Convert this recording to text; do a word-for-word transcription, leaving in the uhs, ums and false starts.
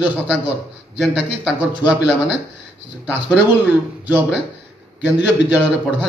ସଂସ୍ଥାଙ୍କର, ଯେନ୍ଟାକି ତାଙ୍କର ଛୁଆ ପିଲାମାନେ ଟ୍ରାନ୍ସଫରେବୁଲ୍ ଜବ୍ରେ କେନ୍ଦ୍ରୀୟ ବିଦ୍ୟାଳୟରେ ପଢ଼ବା।